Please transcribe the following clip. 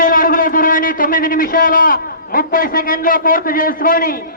అడుగుల దూరాన్ని 9 నిమిషాల 30 సెకండ్లు పూర్తి చేసుకొని.